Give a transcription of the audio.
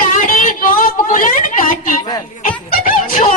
দাড়ি গোঁফ গুলান কাটি, এক কথায়।